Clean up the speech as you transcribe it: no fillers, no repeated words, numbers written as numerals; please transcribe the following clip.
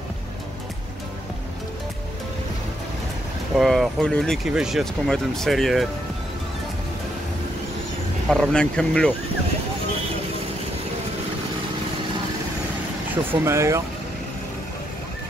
وقولوا لي كيفاش جاتكم هاد المسيريه هاد. قربنا نكملوا، شوفوا معايا.